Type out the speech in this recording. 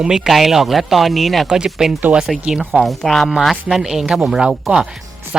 ไม่ไกลหรอกและตอนนี้เนี่ยก็จะเป็นตัว skin ของฟาร์มัสนั่นเองครับผมเราก็